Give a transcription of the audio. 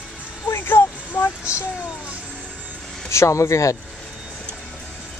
Wake up, Mark Cheryl. Sean, move your head.